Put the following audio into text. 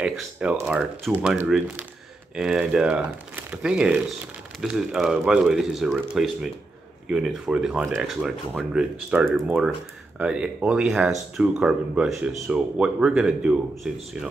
XLR200. And the thing is, this is by the way, this is a replacement unit for the Honda XLR200 starter motor. It only has two carbon brushes. So what we're gonna do, since you know